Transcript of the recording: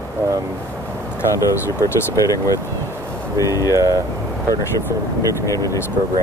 Condos, you're participating with the Partnership for New Communities program.